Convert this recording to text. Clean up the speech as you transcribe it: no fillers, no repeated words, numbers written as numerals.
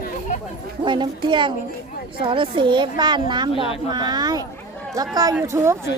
ห้วยน้ำเที่ยงสรศรีบ้านน้ำดอกไม้ แล้วก็ YouTube สี